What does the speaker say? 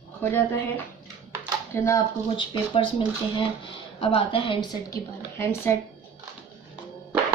हो जाता है। फिर आपको कुछ पेपर्स मिलते हैं। अब आता है हैंडसेट की बारी। हैंडसेट।